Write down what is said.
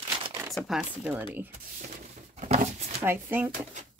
It's a possibility. So I think